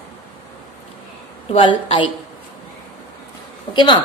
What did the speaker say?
12i. ஓகேவா?